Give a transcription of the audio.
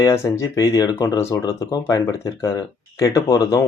செஞ்சு பெய்து எடுக்குன்ற சொல்கிறதுக்கும் பயன்படுத்தியிருக்காரு. கெட்டு போகிறதும்.